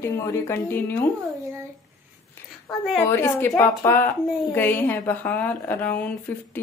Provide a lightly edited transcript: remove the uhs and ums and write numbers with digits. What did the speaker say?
हो रही कंटिन्यू। और इसके पापा गए हैं बाहर, अराउंड 50।